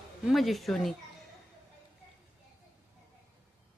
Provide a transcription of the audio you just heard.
माझी शोनी.